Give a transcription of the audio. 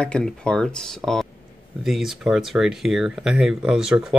Second parts are these parts right here. I was required.